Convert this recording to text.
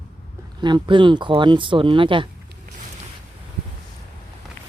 น้ำผึ้งขอนสนเนาะจ้ะ